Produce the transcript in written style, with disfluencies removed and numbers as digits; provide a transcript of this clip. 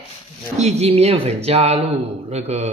1斤面粉加入那个。